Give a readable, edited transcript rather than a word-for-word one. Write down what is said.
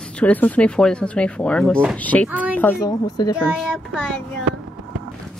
This one's 24, this one's 24. What's shaped puzzle? What's the difference? Puzzle.